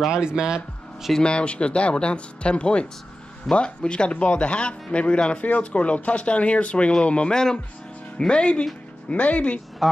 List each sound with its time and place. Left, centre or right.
0.1 s speech: right
1.2 s speech: left
9.1 s speech: left